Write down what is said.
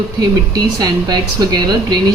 اوتھے مٹی، سینڈ بیگز وغیرہ ڈرینیج۔